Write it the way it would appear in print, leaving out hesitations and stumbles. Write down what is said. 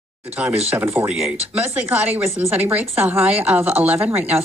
The time is 7:48. Mostly cloudy with some sunny breaks, a high of 11 right now.